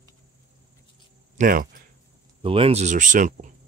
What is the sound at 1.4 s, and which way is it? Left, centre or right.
Speech, right.